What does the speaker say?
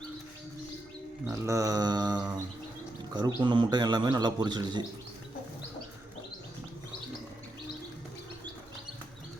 நல்லா கருப்புண்ண முட்டை எல்லாமே நல்லா பொரிச்சிடுச்சு.